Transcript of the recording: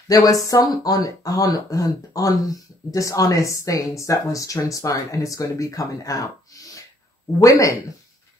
There was some on dishonest things that was transpiring, and it's going to be coming out. Women.